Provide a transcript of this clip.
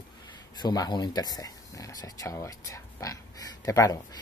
Su +1 intercept. Se ha echado esta. Te paro.